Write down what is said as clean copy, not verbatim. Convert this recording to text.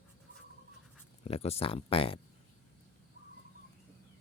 แล้วก็ 38